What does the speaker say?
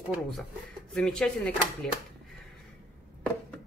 Кукуруза. Замечательный комплект.